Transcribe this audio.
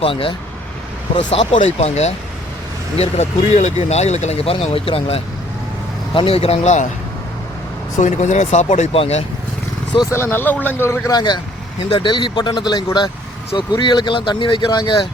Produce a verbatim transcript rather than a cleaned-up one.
வைப்பாங்க, அப்புறம் சாப்பாடு வைப்பாங்க. இங்கே இருக்கிற குருவிகளுக்கு, நாய்களுக்கெல்லாம் இங்கே பாருங்க, அவங்க வைக்கிறாங்களே, தண்ணி வைக்கிறாங்களா? ஸோ இன்னும் கொஞ்ச நேரம் சாப்பாடு வைப்பாங்க. ஸோ சில நல்ல உள்ளங்கள் இருக்கிறாங்க இந்த டெல்லி பட்டணத்துலையும் கூட. ஸோ குருவிகளுக்கெல்லாம் தண்ணி வைக்கிறாங்க.